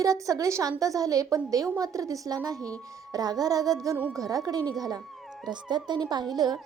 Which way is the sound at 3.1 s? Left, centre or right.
Right.